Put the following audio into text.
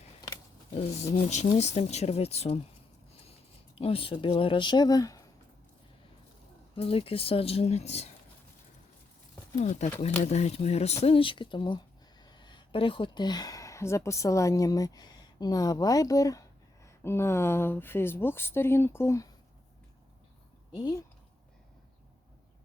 З мучністим червецом. Ось біла рожева, великий саджанець. Ну, отак виглядають мої рослиночки, тому переходьте за посиланнями на Viber, на Facebook сторінку і.